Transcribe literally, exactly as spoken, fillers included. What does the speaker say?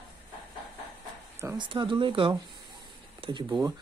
Tá um estado legal. Tá de boa.